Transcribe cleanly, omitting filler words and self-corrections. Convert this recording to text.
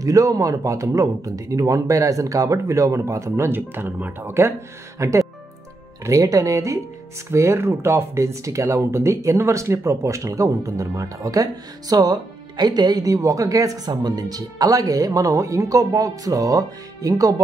విలోమానుపాతంలో ఉంటుంది. నేను 1 బై రాశాను కాబట్టి విలోమానుపాతంలో అని చెప్తాను అనమాట. ఓకే, అంటే రేట్ అనేది square root of డెన్సిటీకి ఎలా ఉంటుంది, ఇన్వర్స్లీ ప్రొపోర్షనల్గా ఉంటుందన్నమాట. ఓకే, సో అయితే ఇది ఒక గ్యాస్కి సంబంధించి. అలాగే మనం ఇంకో బాక్స్లో ఇంకో